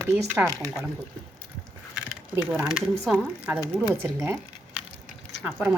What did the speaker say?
டேஸ்ட்டாக இருக்கும் குழம்பு. இப்படி ஒரு 5 நிமிஷம் அதை ஊற வச்சுருங்க. அப்புறமா.